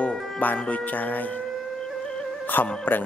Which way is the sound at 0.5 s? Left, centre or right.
Left.